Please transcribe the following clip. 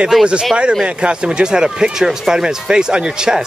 If it was a Spider-Man costume, it just had a picture of Spider-Man's face on your chest.